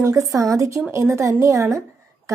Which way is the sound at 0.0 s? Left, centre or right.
Right.